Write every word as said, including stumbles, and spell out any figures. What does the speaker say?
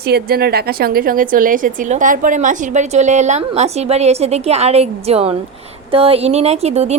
এর জন্য ডাকার সঙ্গে সঙ্গে চলে এসেছিল। তারপরে মাসির বাড়ি চলে এলাম। মাসির বাড়ি এসে দেখি আরেকজন, তো ইনি নাকি দুদিন।